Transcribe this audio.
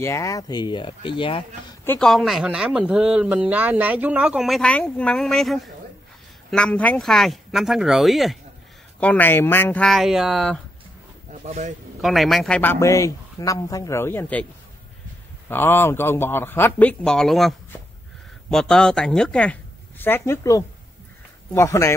Giá thì cái giá cái con này hồi nãy mình thưa mình nãy chú nói con mấy tháng, mấy tháng, 5 tháng thai, 5 tháng rưỡi rồi. Con này mang thai 3B. Con này mang thai 3B, 5 tháng rưỡi anh chị. Đó, mình coi con bò hết biết bò luôn không? Bò tơ tàn nhất nha, sát nhất luôn. Bò này.